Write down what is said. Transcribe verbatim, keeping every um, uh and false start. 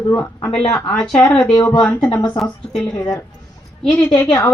ಆಮೇಲೆ ಆಚಾರ ದೇವೋಭವ ಅಂತ ನಮ್ಮ ಸಂಸ್ಕೃತಿಯಲ್ಲಿ ಹೇಳಿದಾರೆ. ಈ ರೀತಿಯಾಗಿ.